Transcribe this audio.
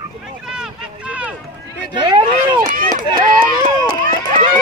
There it is! There it is!